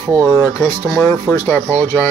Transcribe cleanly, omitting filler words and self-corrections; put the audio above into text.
For a customer, first I apologize.